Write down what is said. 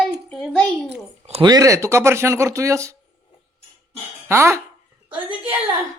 होय रे, तू का परेशान करतोयस? हा. कधी केलं?